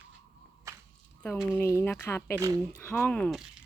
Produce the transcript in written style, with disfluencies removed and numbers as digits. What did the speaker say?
ตรงนี้นะคะเป็นห้อง